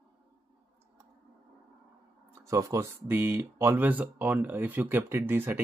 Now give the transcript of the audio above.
So of course the always on, if you kept it the setting.